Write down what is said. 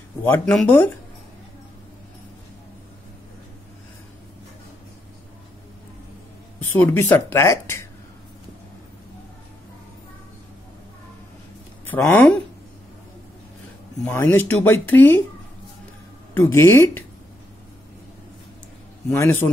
What number should be subtract from minus 2 by 3 to get minus 1?